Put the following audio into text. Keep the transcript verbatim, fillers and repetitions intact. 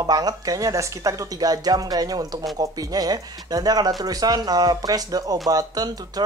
Banget, kayaknya ada sekitar itu tiga jam kayaknya untuk mengkopinya ya. Dan dia akan ada tulisan uh, press the O button to turn.